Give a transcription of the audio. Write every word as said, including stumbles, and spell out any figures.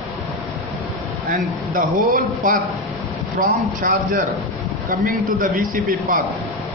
And the whole path from charger coming to the V C B path.